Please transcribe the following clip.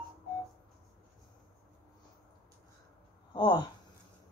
Ó.